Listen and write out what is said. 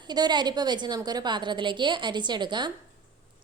ഇതൊരു അരിപ്പ വെച്ച് നമുക്കൊരു പാത്രത്തിലേക്ക് അരിച്ചെടുക്കാം.